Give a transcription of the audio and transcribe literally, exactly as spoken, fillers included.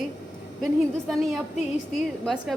Ben Hindistan'ın yaptığı iştir. Başka.